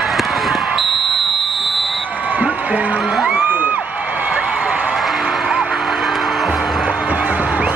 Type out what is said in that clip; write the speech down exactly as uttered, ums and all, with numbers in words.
Touchdown, Dinosaurs.